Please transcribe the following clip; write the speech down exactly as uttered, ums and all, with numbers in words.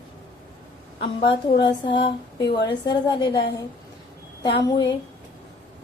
आंबा थोडासा पिवळसर झालेला आहे, त्यामुळे.